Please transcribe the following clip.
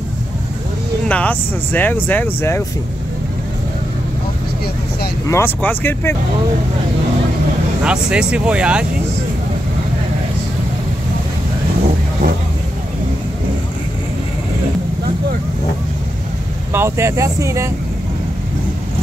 Nossa, 0, 0, 0, filho. Nossa, quase que ele pegou. Nossa, esse Voyage. Mas o teto é assim, né?